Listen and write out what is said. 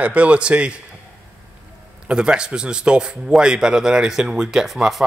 Reliability of the Vespas and stuff, way better than anything we'd get from our